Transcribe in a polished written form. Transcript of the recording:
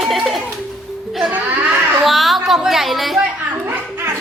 ว้าว กล่องใหญ่เลย ด้วยอ่านไหมอ่าน